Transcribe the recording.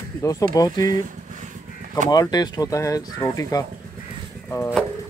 दोस्तों बहुत ही कमाल टेस्ट होता है इस रोटी का।